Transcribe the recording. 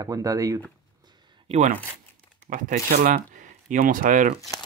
La cuenta de YouTube. Y bueno, basta de charla y vamos a ver.